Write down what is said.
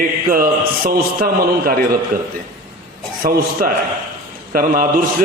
एक संस्था म्हणून कार्यरत करते. संस्था आहे, कारण आदर्श.